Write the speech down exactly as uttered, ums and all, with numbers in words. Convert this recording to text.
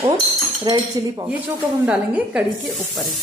और red chilli powder. ये छोंक अब हम डालेंगे कढ़ी के ऊपर।